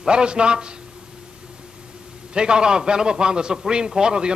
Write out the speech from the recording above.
Let us not take out our venom upon the Supreme Court of the